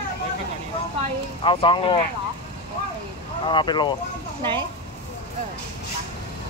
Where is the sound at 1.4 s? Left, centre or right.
Left.